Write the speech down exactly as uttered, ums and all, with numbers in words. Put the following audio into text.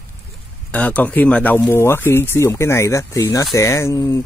À, còn khi mà đầu mùa, khi sử dụng cái này đó thì nó sẽ.